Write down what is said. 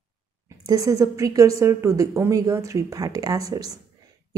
This is a precursor to the omega-3 fatty acids.